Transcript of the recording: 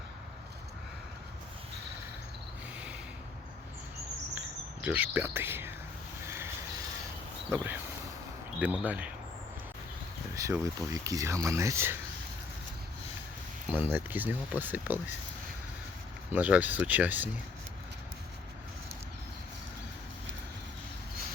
Джордж П'ятий. Добре, йдемо далі. Все, випав якийсь гаманець. Монетки з нього посипались. На жаль, сучасні.